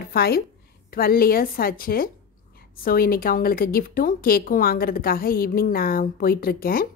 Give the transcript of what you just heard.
5, 12 years ஆச்சு. So இன்றைக்கி அவங்களுக்கு கிஃப்ட்டும் கேக்கும் வாங்குறதுக்காக ஈவினிங் நான் போயிட்டுருக்கேன்.